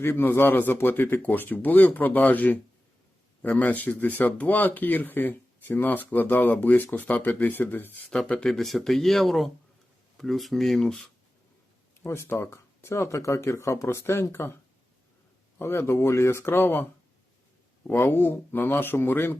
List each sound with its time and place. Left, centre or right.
0.0 s speech: left
8.4 s speech: centre
12.0 s speech: left
17.9 s speech: left